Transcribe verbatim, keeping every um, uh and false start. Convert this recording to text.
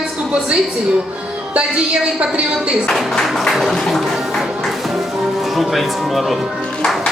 Позицію та дієвий патріотизм. Служу українському народу.